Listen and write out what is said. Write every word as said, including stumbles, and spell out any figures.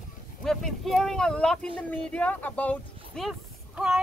We have been hearing a lot in the media about this crime.